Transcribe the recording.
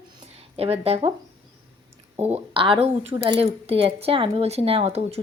এবার দেখো ও আরও উঁচু ডালে উঠতে যাচ্ছে, আমি বলছি না অত উঁচু।